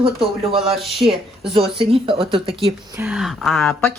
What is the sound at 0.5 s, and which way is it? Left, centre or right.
Speech, centre.